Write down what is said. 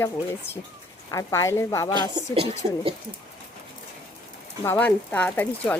পড়েছি। আর পায়েলের বাবা আসছে পিছনে। বাবান তাড়াতাড়ি চল।